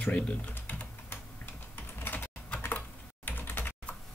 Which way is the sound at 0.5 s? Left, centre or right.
Left.